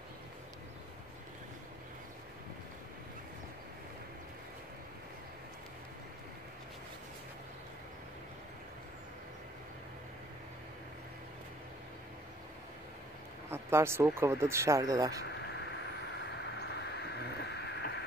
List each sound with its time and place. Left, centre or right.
13.5 s speech: centre
15.2 s a sound: left
16.3 s vehicle: left